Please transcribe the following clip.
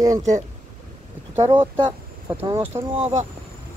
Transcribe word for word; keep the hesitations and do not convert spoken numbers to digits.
Niente, è tutta rotta, ho fatto la nostra nuova.